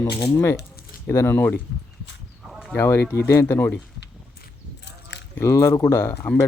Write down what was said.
ಒಮ್ಮೆ ಇದನ್ನು ನೋಡಿ, ಯಾವ ರೀತಿ ಇದೆ ಅಂತ ನೋಡಿ. ಎಲ್ಲರೂ ಕೂಡ.